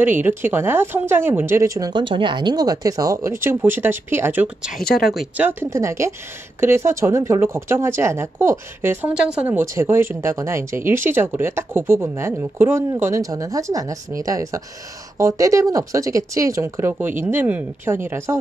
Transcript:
일으키거나 성장에 문제를 주는 건 전혀 아닌 것 같아서 지금 보시다시피 아주 잘 자라고 있죠. 튼튼하게. 그래서 저는 별로 걱정하지 않았고 성장선을 뭐 제거해 준다거나 이제 일시적으로요. 딱 그 부분만 뭐 그런 거는 저는 하진 않았습니다. 그래서 때 되면 없어지겠지 좀 그러고 있는 편이라서.